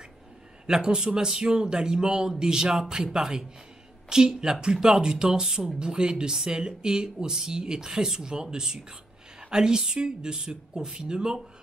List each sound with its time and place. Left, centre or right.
0.7 s speech: centre